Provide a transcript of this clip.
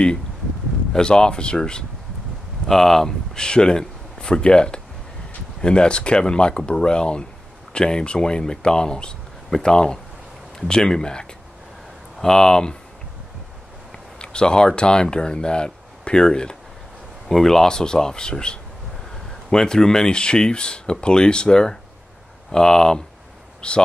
As officers shouldn't forget, and that's Kevin Michael Burrell and James Wayne McDonald, Jimmy Mack. It's a hard time during that period when we lost those officers. Went through many chiefs of police there. Saw